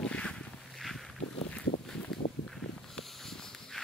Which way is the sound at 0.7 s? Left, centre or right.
Centre.